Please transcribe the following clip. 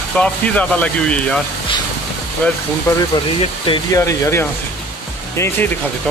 काफ़ी ज़्यादा लगी हुई है यार। वैसे फ़ोन पर भी पड़ रही है, टेढ़ी आ रही है यार यहाँ से, यहीं से ही दिखा देता हूँ।